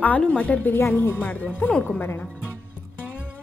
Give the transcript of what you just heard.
ಆಲೂ ಮಟರ್ ಬಿರಿಯಾನಿ ಹೇಗೆ ಮಾಡೋದು ಅಂತ ನೋಡ್ಕೊಂಬರೋಣ.